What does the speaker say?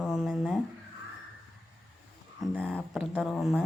റൂമിൽ നിന്ന് എന്താ അപ്പുറത്തെ റൂം.